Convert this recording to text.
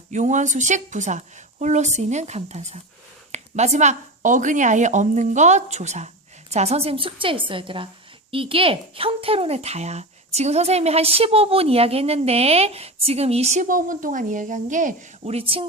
용언수식 부사, 홀로 쓰이는 감탄사. 마지막 어근이 아예 없는 것 조사. 자, 선생님 숙제 있어 얘들아. 이게 형태론의 다야. 지금 선생님이 한 15분 이야기했는데 지금 이 15분 동안 이야기한 게 우리 친구.